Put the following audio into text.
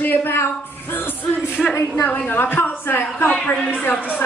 About no, hang on, I can't say it. I can't bring myself to say.